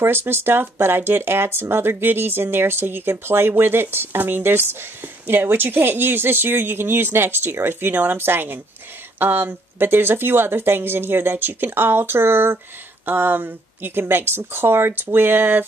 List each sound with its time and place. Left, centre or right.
0.0 s speech: right